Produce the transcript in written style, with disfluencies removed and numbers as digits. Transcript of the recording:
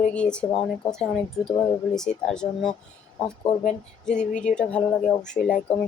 গিয়েছে বা অনেক কথাই অনেক দ্রুতভাবে বলেছি, তার জন্য মাফ করবেন। যদি ভিডিওটা ভালো লাগে অবশ্যই লাইক, কমেন্ট।